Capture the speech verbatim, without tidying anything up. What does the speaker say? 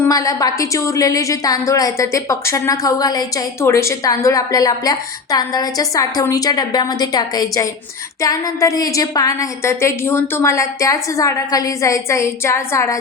तुम्हाला बाकीचे उरलेले जे तांदूळ आहेत तर ते पक्ष्यांना खाऊ घालायचे आहे. थोडेसे तांदूळ आपल्याला आपल्या तांदळाच्या साठवणीच्या डब्यामध्ये टाकायचे आहे. त्यानंतर हे जे पान आहे तर ते घेऊन तुम्हाला त्याच झाडाखाली जायचं आहे ज्या झाडा.